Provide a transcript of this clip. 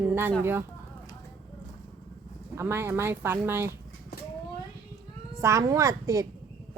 นั่นอยู่ เอาไหมเอาไหมฝันไหม สามงวดติด